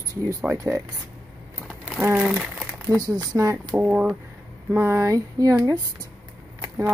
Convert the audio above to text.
To use latex. This is a snack for my youngest. He